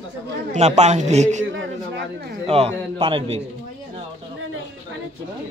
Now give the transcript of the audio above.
না, পানের বিক। ও, পানের বিক।